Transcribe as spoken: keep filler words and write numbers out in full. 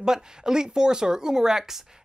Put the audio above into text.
But Elite Force or Umarex.